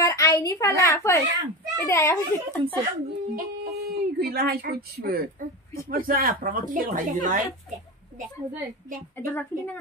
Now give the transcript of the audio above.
आइनि फाला फै फैदो आइया फैदो। गैलाहाय सयथिबो मा जायाफ्रा मा खेल हायो बेलाय। दरजा खुलिनाङा।